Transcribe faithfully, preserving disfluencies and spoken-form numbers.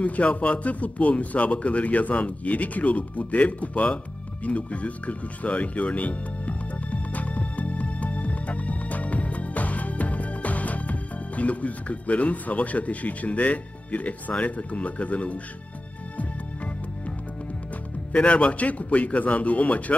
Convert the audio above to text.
Mükafatı futbol müsabakaları yazan yedi kiloluk bu dev kupa bin dokuz yüz kırk üç tarihli örneğin. bin dokuz yüz kırkların savaş ateşi içinde bir efsane takımla kazanılmış. Fenerbahçe kupayı kazandığı o maça